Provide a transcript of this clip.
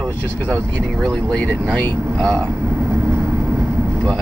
It was just because I was eating really late at night. But